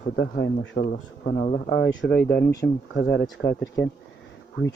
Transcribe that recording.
Bu da hay maşallah subhanallah. Ay şurayı delmişim kazara çıkartırken. Bu hiç.